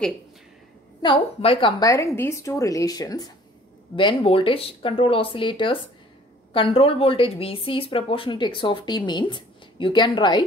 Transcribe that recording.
Okay. Now, by comparing these two relations, when voltage control oscillators control voltage Vc is proportional to x of t means you can write.